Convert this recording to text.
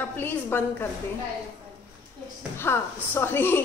Please बंद कर दें। हाँ सॉरी।